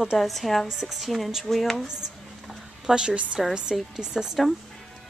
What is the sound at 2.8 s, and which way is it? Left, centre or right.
Speech, centre.